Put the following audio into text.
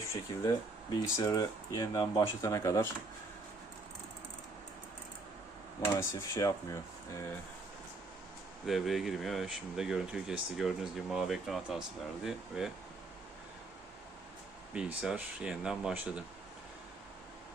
Şu şekilde bilgisayarı yeniden başlatana kadar maalesef şey yapmıyor. Devreye girmiyor ve şimdi de görüntüyü kesti. Gördüğünüz gibi mavi ekran hatası verdi ve bilgisayar yeniden başladı.